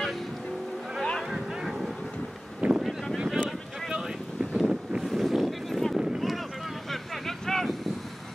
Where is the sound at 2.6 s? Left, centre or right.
Right.